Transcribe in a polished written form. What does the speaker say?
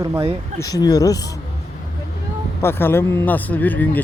Oturmayı düşünüyoruz. Bakalım nasıl bir gün geçecek.